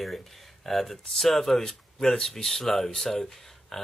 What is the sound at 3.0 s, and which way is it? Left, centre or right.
Speech, centre.